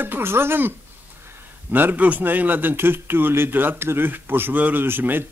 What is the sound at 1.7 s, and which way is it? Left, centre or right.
Speech, right.